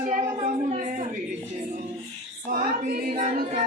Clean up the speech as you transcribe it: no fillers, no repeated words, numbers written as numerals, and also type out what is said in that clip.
లోకమునే విడిచెను, పాపిని నన్ను.